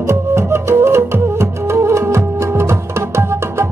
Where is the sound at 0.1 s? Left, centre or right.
Right.